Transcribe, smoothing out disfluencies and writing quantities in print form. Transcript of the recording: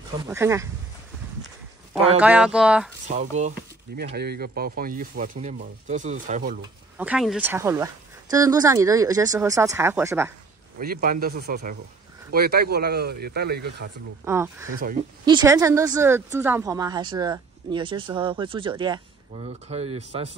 我看看，哇，高压锅、草锅，里面还有一个包放衣服啊、充电宝。这是柴火炉。我看你这柴火炉，这是路上你都有些时候烧柴火是吧？我一般都是烧柴火，我也带过那个，也带了一个卡式炉，很少用。你全程都是住帐篷吗？还是你有些时候会住酒店？我可以3、4。